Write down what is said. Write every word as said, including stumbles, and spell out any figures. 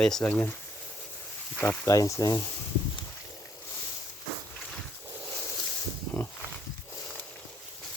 Ayos lang yan. Top clients lang yan. Hmm.